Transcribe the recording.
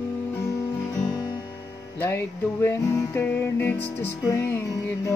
Like the winter needs the spring, you know.